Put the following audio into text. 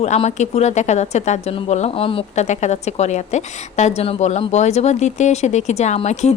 আমাকে পুরো দেখা যাচ্ছে তার জন্য বললাম, আমার মুখটা দেখা যাচ্ছে কোরিয়াতে, তার জন্য বললাম। ভয়েস ওভার দিতে এসে দেখি যে আমাকে